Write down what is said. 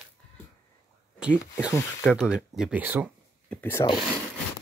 Que es un sustrato de peso, es pesado.